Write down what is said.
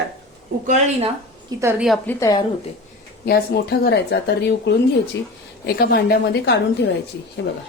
उकळली ना की तर्री आपली तयार होते. गॅस मोठा करायचा, तर्री उकळून घ्यायची, एका भांड्यामध्ये काढून ठेवायची. हे बघा.